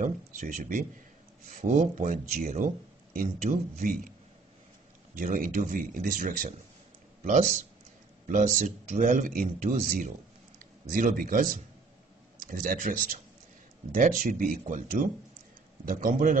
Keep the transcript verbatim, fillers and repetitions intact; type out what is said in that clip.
So it should be four point zero into V, zero into V in this direction, plus plus twelve into zero, zero because it is at rest. That should be equal to the component.